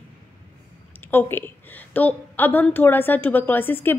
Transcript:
okay, तो अब हम थोड़ा सा ट्यूबरक्लोसिस के